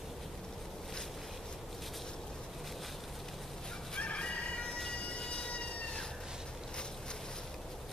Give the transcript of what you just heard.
(no speech)